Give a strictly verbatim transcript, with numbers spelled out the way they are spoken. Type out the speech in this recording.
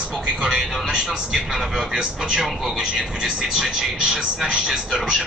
Spółki Koleje Dolnośląskie planowy odjazd pociągu o godzinie dwudziestej trzeciej szesnaście z toru.